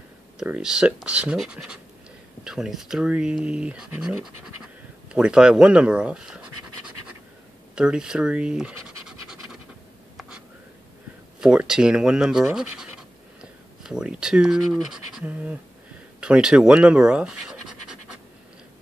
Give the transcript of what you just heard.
36, nope. 23, nope. 45, one number off. 33, 14, one number off. 42, 22, one number off.